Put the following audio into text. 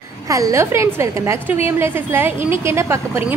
Hello friends, welcome back to VM லேசஸில் இன்றைக்கி என்ன பார்க்க போகிறீங்கன்னு